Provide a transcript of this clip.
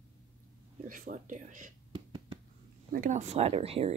There's Flat Dash. Look at how flat her hair